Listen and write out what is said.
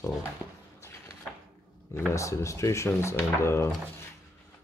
So less illustrations and.